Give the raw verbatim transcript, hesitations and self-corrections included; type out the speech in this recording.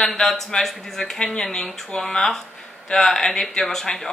Dann da zum Beispiel diese Canyoning-Tour macht, da erlebt ihr wahrscheinlich auch